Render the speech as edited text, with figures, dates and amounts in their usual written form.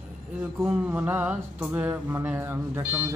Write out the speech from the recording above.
এরকম না, তবে মানে আমি দেখলাম যে।